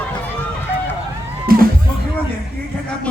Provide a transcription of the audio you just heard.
มึงคิดว่าเสียงกรี๊ดแค่นั้น